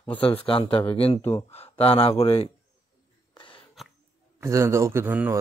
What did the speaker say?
মুস্তাফিজকে আনতে হবে, কিন্তু তা না করে। ওকে, ধন্যবাদ।